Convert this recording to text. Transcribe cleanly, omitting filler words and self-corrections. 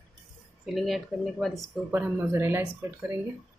Filling add करने के बाद इसके ऊपर हम मोज़रेला स्प्रेड करेंगे।